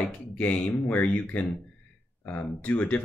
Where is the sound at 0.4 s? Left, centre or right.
Left.